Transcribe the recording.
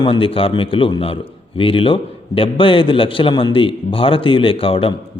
మంది కార్మికులు ఉన్నారు. వీరిలో 75 లక్షల మంది భారతీయులే కావడం.